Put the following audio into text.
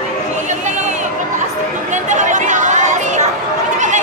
Maganda naman pagkataas. Ang ganda naman.